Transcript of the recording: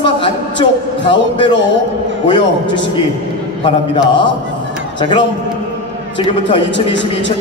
안쪽 가운데로 모여주시기 바랍니다. 자, 그럼 지금부터 2022